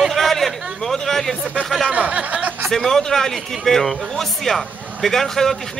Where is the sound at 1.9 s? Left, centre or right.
Right.